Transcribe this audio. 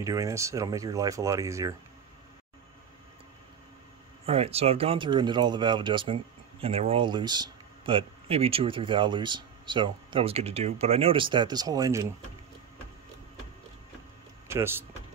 Doing this, it'll make your life a lot easier. Alright, so I've gone through and did all the valve adjustment, and they were all loose, but maybe 2 or 3 thou loose, so that was good to do. But I noticed that this whole engine just